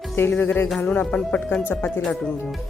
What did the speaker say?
तेल वगैरे घालून आपण पटकन चपाती लाटून घेऊ.